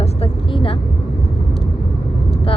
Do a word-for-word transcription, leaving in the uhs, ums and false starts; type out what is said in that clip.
রাস্তা কি না। তা।